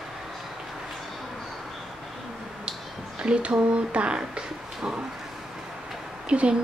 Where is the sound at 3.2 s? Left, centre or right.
Right.